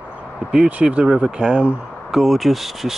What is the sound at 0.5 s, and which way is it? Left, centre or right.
Speech, centre.